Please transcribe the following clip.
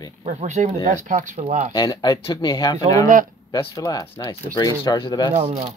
We're saving the best packs for last. And it took me half an hour. That? Best for last. Nice. The Brilliant Stars are the best? No, no, no.